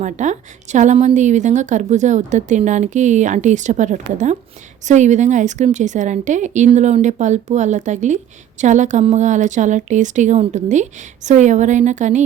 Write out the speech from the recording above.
అనమాట. చాలామంది ఈ విధంగా కర్బూజా ఉత్తది తినడానికి అంటే ఇష్టపడరు కదా. సో ఈ విధంగా ఐస్ క్రీమ్ చేశారంటే ఇందులో ఉండే పల్పు అలా తగిలి చాలా కమ్మగా అలా చాలా టేస్టీగా ఉంటుంది. సో ఎవరైనా కానీ.